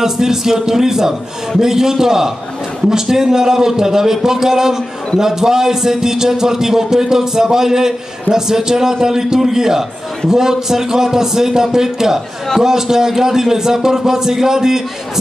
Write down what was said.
Манастирскиот туризам. Меѓутоа, уште една работа да ве поканам на 24 во петок сабајле на свечената литургија во црквата Света Петка, која што ја градиме, за прв пат се гради.